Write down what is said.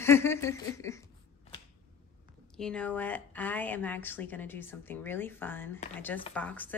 You know what? I am actually gonna do something really fun. I just boxed